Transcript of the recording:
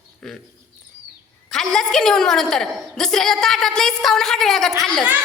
खाल्लंच की नेऊन म्हणून तर दुसऱ्याच्या ताटातलं हिसकावून हाडळ्यागत खाल्लंच.